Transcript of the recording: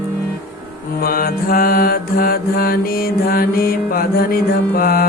মা ধা ধা ধা নি ধা নি পা ধা নি ধা পা।